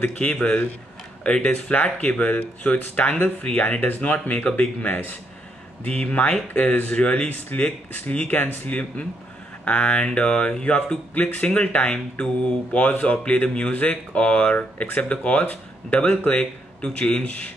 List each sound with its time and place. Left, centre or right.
0.0 s speech: left
3.5 s speech: left
9.7 s speech: left
11.1 s speech: left
11.4 s speech: left